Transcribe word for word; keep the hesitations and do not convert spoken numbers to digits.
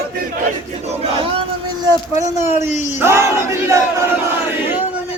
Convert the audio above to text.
നാണമില്ല പരനാറി. നാണമില്ല.